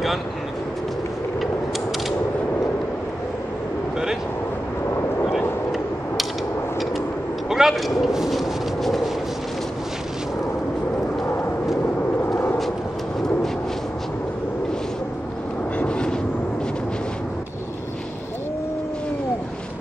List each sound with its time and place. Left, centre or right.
7.4 s a sound: centre
11.2 s vehicle: left
15.8 s vehicle: centre